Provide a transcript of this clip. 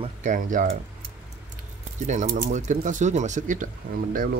Càng dài. Chiếc này 550 kính có xước nhưng mà xước ít, mình đeo luôn.